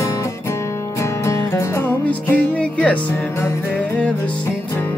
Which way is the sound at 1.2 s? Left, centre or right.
Left.